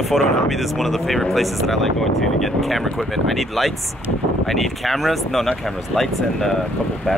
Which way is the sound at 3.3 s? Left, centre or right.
Centre.